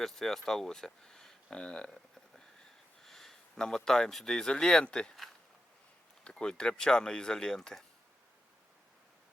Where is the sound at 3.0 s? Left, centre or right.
Centre.